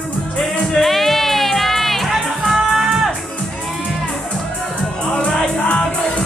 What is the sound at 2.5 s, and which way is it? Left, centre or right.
Music, centre.